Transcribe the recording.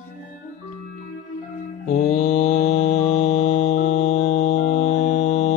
ಓ.